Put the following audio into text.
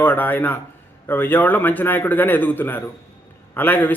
ఆయన విజయవాడలో మంచి నాయకుడిగానే ఎదుగుతున్నారు. అలాగే.